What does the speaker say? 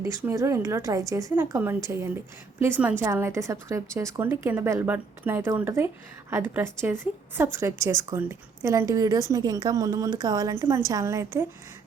Dish మీరు ఇంట్లో try చేసి నాకు కమెంట్ చేయండి. ప్లీజ్ మన ఛానల్ అయితే సబ్స్క్రైబ్ చేసుకోండి. కింద బెల్ బటన్ అయితే ఉంటుంది, అది ప్రెస్ చేసి సబ్స్క్రైబ్ చేసుకోండి. ఇలాంటి వీడియోస్ మీకు ఇంకా ముందు ముందు కావాలంటే మన ఛానల్ అయితే